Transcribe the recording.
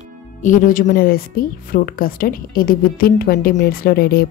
ఈరోజు మన recipe fruit custard. ఇది వితిన్ 20 మినిట్స్లో రెడీ.